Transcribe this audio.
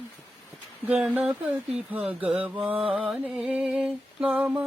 ഗണപതി ഭഗവാനേ നമ.